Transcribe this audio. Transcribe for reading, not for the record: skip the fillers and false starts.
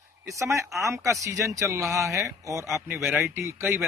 इस समय आम का सीजन चल रहा है और आपने कई।